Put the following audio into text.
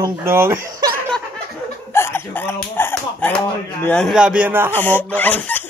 Dong. Mian da bian na hamok dong.